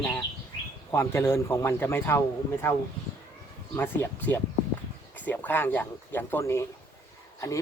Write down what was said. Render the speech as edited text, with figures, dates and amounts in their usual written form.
นะ ความเจริญของมันจะไม่เท่า มาเสียบข้างอย่างต้นนี้ อันนี้